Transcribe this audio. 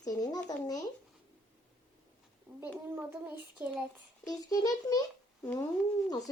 Senin adın ne? Benim adım İskelet. İskelet mi? Nasıl?